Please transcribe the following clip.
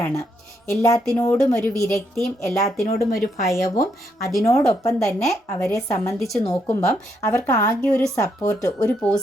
എല്ലാത്തിനോടും ഒരു വിരക്തിയും എല്ലാത്തിനോടും ഒരു ഭയവും, അതിനോടൊപ്പം തന്നെ അവരെ സംബന്ധിച്ച് നോക്കുമ്പം അവർക്ക് ആകെ ഒരു സപ്പോർട്ട്, ഒരു.